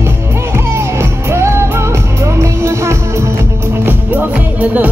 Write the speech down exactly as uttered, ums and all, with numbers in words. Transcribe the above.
Hey, hey, oh, your name high, your favorite love.